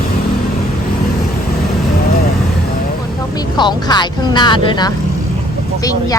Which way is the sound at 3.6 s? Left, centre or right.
Centre.